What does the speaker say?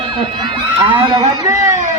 เอาละครับนี่